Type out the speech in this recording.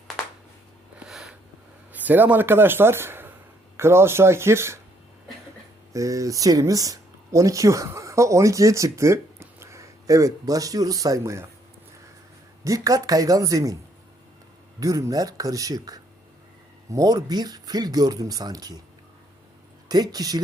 Selam arkadaşlar. Kral Şakir serimiz 12'ye çıktı. Evet, başlıyoruz saymaya. Dikkat kaygan zemin. Dürümler karışık. Mor bir fil gördüm sanki. Tek kişilik.